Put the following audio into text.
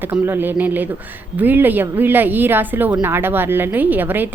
జాతకంలో లేనే లేదు. వీళ్ళ ఈ రాశిలో ఉన్న ఆడవాళ్ళని ఎవరైతే